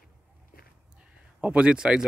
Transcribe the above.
Opposite sides.